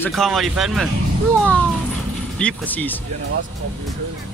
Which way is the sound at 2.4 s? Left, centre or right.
Centre.